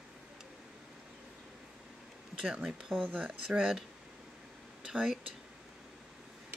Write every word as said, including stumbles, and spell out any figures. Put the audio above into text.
Gently pull that thread tight.